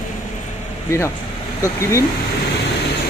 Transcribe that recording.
Pin không? Cực kỳ pin.